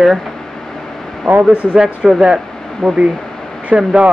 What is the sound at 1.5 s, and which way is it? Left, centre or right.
Speech, right.